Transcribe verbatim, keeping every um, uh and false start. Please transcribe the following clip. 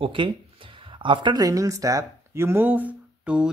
Okay, after draining step, you move to